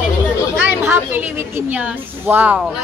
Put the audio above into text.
I'm happily with Inyas. Wow.